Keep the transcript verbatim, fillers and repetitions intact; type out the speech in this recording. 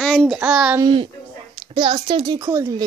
And, um, but I'll still do calling videos.